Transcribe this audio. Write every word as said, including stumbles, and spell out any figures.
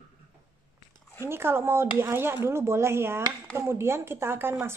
Ini kalau mau diayak dulu boleh ya. Kemudian kita akan masuk.